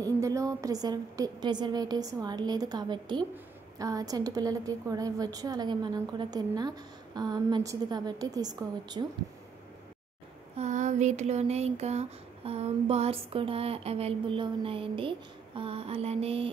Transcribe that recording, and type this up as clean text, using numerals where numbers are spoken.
ఇందులో ప్రిజర్వేటివ్స్ వాడలేదు కాబట్టి చంటి పిల్లలకి కూడా ఇవ్వచ్చు. అలాగే మనం కూడా తిన్నా మంచిది కాబట్టి తీసుకోవచ్చు. వీటిలోనే ఇంకా బార్స్ కూడా అవైలబుల్లో ఉన్నాయండి. అలానే.